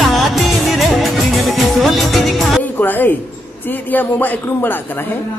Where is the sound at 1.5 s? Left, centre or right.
Centre.